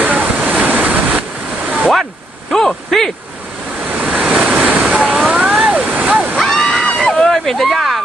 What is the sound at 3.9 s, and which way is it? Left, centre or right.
Vehicle, right.